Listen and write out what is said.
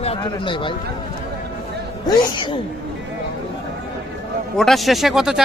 নাই ভাই। ওটা শেষে কত?